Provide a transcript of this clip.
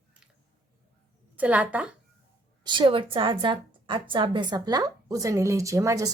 चला, आता शेवटचा आजचा अभ्यास आपला उजळणी लिहायची आहे माझ्या.